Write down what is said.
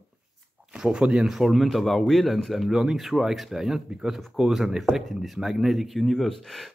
For the unfoldment of our will and learning through our experience because of cause and effect in this magnetic universe.